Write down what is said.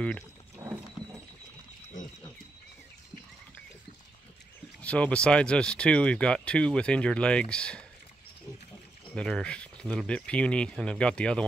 So besides those two, we've got two with injured legs that are a little bit puny, and I've got the other